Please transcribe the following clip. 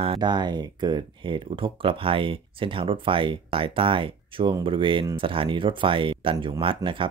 ได้เกิดเหตุอุทกภัยเส้นทางรถไฟสายใต้ช่วงบริเวณสถานีรถไฟตันหยงมัดนะครับ